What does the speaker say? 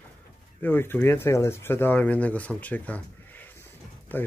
Było ich tu więcej, ale sprzedałem jednego samczyka.